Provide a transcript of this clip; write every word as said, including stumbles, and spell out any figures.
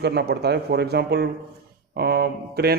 करना पड़ता है। For example crane.